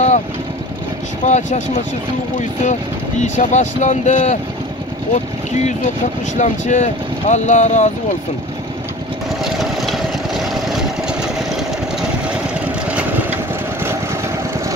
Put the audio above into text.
Şifa çeşmesi suyu kuyusu işe başlandı. 243 lamçı Allah razı olsun.